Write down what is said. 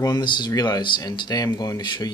Everyone, this is Realize, and today I'm going to show you